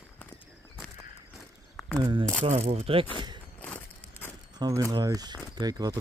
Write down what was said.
En klaar voor vertrek. Gaan we weer naar huis. Kijken wat er.